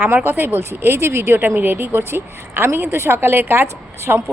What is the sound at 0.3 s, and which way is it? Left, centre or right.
A woman's voice, right.